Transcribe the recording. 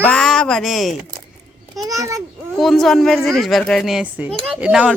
বাবা রে, কোন জন্মের জিনিস বের করে নিয়ে এসেছে এটা আমার।